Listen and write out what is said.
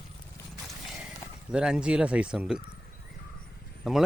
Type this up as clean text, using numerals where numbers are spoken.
ഇതൊരു 5 കിലോ സൈസുണ്ട്. നമ്മൾ.